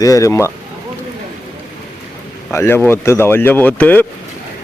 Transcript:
ഇത് എരുമ, വലിയ പോത്ത്, വലിയ പോത്ത്.